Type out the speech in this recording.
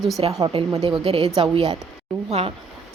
दुसऱ्या हॉटेलमध्ये वगैरे जाऊयात किंवा.